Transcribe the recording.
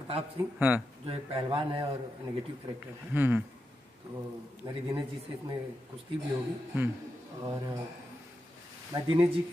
प्रताप सिंह, हाँ। जो एक पहलवान है और नेगेटिव कैरेक्टर है। तो मेरी दिनेश जी से इसमें कुश्ती भी होगी और मैं दिनेश जी।